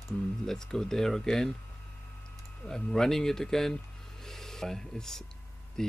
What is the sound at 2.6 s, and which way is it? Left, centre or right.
Speech, centre.